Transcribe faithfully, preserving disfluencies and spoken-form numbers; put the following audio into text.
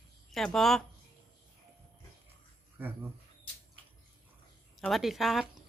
แซ่บบ่ แซ่บเนาะ สวัสดีครับ